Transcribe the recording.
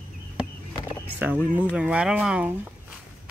So we moving right along.